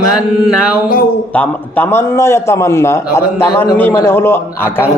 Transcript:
তামান্না ইয়া তামান্না, আর তামান্নি মানে হলো আকাঙ্ক্ষা।